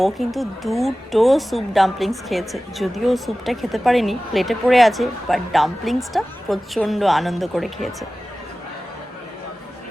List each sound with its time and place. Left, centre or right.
0.0 s speech: centre